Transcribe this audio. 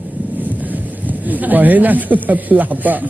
ปล่อยให้นั่งแบบหลับอ่ะ